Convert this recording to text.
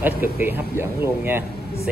Ít cực kỳ hấp dẫn luôn nha.